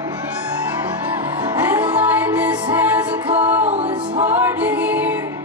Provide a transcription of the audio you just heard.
And a lioness has a call, it's hard to hear.